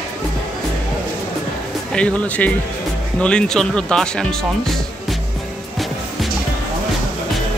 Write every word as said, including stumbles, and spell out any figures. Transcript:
এই হলো সেই নলিনচন্দ্র দাস অ্যান্ড সন্স।